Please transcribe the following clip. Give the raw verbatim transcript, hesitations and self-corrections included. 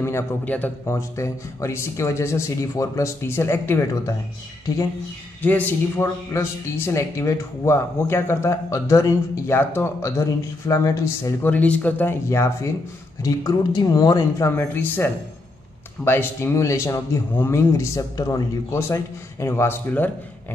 Lamina propria तक पहुंचते हैं और इसी की वजह से C D four plus T cell activate होता है, ठीक है। जो ये C D four plus T cell activate हुआ, वो क्या करता है? अदर या तो other inflammatory cell को रिलीज करता है या फिर recruit the more inflammatory cell by stimulation of the homing receptor on leukocyte and vascular।